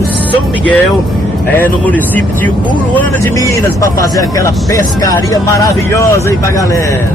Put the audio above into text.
São Miguel, no município de Uruana de Minas, para fazer aquela pescaria maravilhosa aí pra galera.